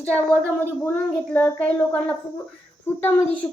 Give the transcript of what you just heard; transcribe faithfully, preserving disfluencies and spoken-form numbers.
तिच्या वर्गामध्ये बोलून घेतलं. काही लोकांना फु फुटामध्ये शिक.